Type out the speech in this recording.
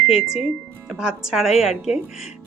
খেয়েছি, ভাত ছাড়াই আর কি।